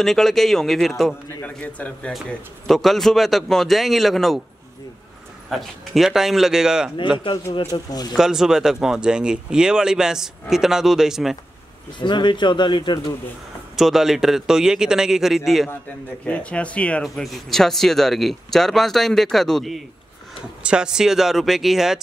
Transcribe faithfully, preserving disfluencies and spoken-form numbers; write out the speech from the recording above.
निकल के ही होंगी फिर तो। निकल के चरप के। तो कल सुबह तक पहुंच जाएंगी लखनऊ या टाइम लगेगा? नहीं, कल सुबह तक पहुंच। कल सुबह तक पहुंच जाएंगी। ये वाली भैंस कितना दूध है इसमें? इसमें भी चौदह लीटर दूध है। चौदह लीटर। तो ये कितने की खरीदी है? ये छियासी हजार रुपए की। छियासी हजार की। चार पांच टाइम देखा है दूध। छियासी हजार रुपए की है।